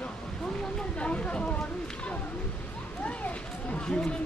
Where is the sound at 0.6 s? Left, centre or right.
Centre.